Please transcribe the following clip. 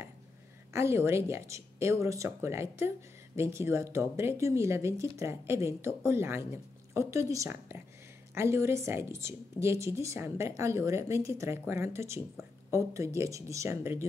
Alle ore 10. Eurochocolate, 22 ottobre 2023, evento online. 8 dicembre alle ore 16, 10 dicembre alle ore 23:45, 8 e 10 dicembre.